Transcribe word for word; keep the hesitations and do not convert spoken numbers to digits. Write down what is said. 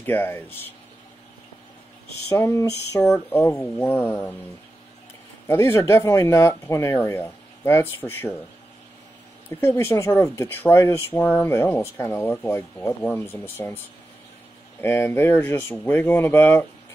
Guys. Some sort of worm. Now these are definitely not planaria, that's for sure. It could be some sort of detritus worm. They almost kind of look like bloodworms in a sense. And they are just wiggling about.